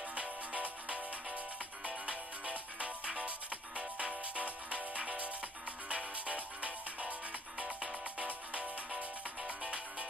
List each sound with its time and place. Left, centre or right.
0.1 s music: right